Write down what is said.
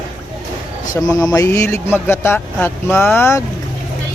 Sa mga mahihilig maggata at mag.